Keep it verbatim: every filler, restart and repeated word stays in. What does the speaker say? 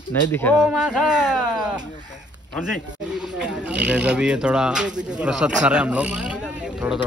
नहीं दिखेगा। गाइस अभी ये थोड़ा प्रसाद खा रहे हैं हम लोग, थोड़ा थोड़ा।